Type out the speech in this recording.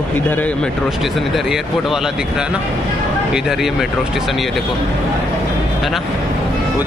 इधर है metro station, इधर एयरपोर्ट वाला दिख रहा है ना, इधर ये मेट्रो स्टेशन, ये देखो है ना।